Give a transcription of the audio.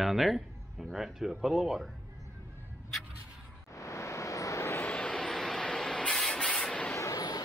Down there and right into a puddle of water.